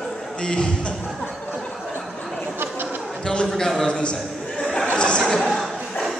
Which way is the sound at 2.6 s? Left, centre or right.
Right.